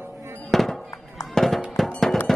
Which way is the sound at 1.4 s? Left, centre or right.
Centre.